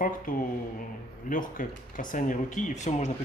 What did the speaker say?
Факту легкое касание руки, и все можно.